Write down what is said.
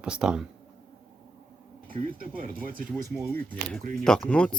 Поставимо. Відтепер, 28 липня, в Україні Так, ну.